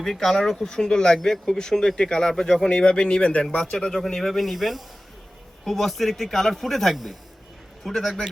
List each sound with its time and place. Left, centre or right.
0.0 s speech: centre
0.7 s a man's voice: centre
3.7 s a man's voice: centre